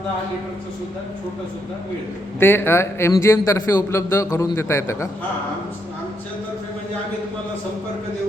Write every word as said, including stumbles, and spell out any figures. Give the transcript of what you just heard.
दहा लिटरचं सुद्धा छोटं सुद्धा मिळतं. ते एम जी एमतर्फे उपलब्ध करून देता येतं का? हा, आम- आमच्यातर्फे म्हणजे आम्ही तुम्हाला संपर्क देऊ.